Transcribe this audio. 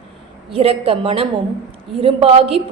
இரக்க மனமும் இரும்பாகிப்.